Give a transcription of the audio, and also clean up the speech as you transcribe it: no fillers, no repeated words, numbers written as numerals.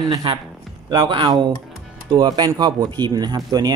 นะครับ เราก็เอาตัวแป้นครอบหัวพิมพ์นะครับ ตัวนี้